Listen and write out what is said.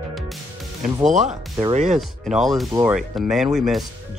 And voila, there he is, in all his glory, the man we missed,